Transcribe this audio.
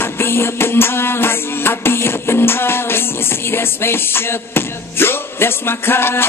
I be up in Mars, I be up in Mars. And you see that spaceship? That's my car.